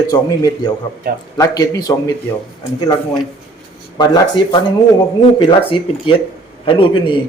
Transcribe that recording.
72มีเม็ดเดียวครับ ครับ หลักเกตมี2เม็ดเดียว อันนี้คือหลักหน่วย บัตรหลักสิบฝันเห็นงูว่างูเป็นหลักสิบเป็นเกตให้รู้อยู่นี่